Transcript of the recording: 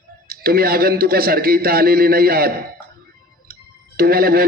तुम्ही आगंतुकासारखे इथं आलेले नाही आहात. तुम्हाला बोल.